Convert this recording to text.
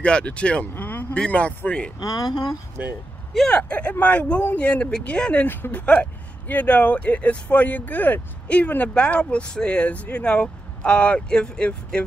Got to tell me. Be my friend. Man. Yeah, it might wound you in the beginning, but, you know, it's for your good. Even the Bible says, you know, if